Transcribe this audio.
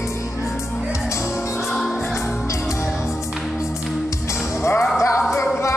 About the